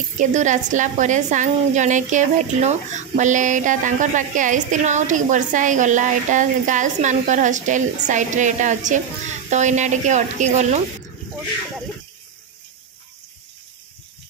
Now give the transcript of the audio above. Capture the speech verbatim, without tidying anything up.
ଟିକେ ଦୂର ଆସିଲା ପରେ ସାଙ୍ଗ ଜଣେକେ ଭେଟଲୁ ବୋଲେ ଏଇଟା ତାଙ୍କର ପାଖକେ ଆସିଥିଲୁ ଆଉ ଠିକ୍ ବର୍ଷା ହେଇଗଲା। ଏଇଟା ଗାର୍ଲସ ମାନଙ୍କର ହଷ୍ଟେଲ ସାଇଡ଼୍ରେ ଏଇଟା ଅଛି, ତ ଏଇନା ଟିକେ ଅଟକି ଗଲୁ।